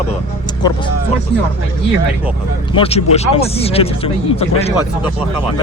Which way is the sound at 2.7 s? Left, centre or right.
Centre.